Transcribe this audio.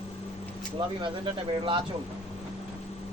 গোলাপি ম্যাজেন্টা টাইপের, এটা হলো আঁচল।